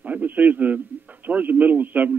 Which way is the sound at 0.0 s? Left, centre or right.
Right.